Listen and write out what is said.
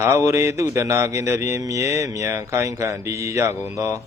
Thāvaresu တဏှာကင်းသဖြင့် မြဲမြံခိုင်ခံ့တည်ကြည်ကြကုန်သော။